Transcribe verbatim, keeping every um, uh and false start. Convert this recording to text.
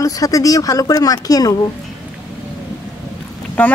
আলুর সাথে দিয়ে ভালো করে মাখিয়ে নেব।